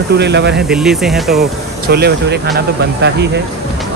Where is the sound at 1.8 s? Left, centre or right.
Right.